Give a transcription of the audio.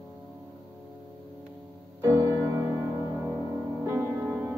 (no speech)